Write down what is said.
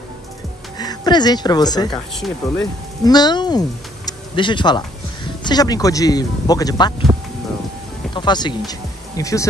Presente pra você. Você tem uma cartinha pra eu ler? Não! Deixa eu te falar. Você já brincou de boca de pato? Não. Então faz o seguinte. Enfia o seu